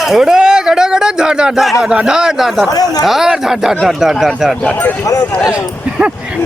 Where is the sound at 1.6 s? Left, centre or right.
Centre.